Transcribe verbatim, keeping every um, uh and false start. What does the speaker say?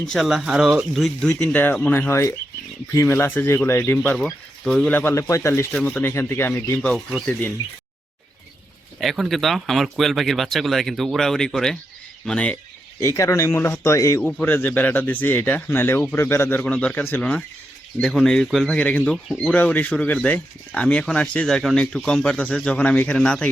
ইনশাল্লাহ আরও দুই দুই তিনটা মনে হয় ফিমেল আছে যেগুলো ডিম পারবো। তো ওইগুলা পারলে পঁয়তাল্লিশটার মতন এখান থেকে আমি ডিম পাবো প্রতিদিন। এখন কিন্তু আমার কোয়েল পাখির বাচ্চাগুলো কিন্তু উড়াউড়ি করে, মানে এই কারণে মূলত এই উপরে যে বেড়াটা দিছি এটা, নাহলে উপরে বেড়া দেওয়ার কোনো দরকার ছিল না। দেখুন এই কোয়েল পাখিরা কিন্তু উড়াউড়ি শুরু করে দেয়। আমি এখন আসছি যার কারণে একটু কম পারতেছে, যখন আমি এখানে না থাকি।